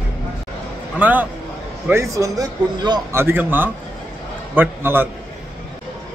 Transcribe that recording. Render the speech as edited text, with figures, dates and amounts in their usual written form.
ஆனால் ப்ரைஸ் வந்து கொஞ்சம் அதிகம்தான், பட் நல்லா இருக்கு.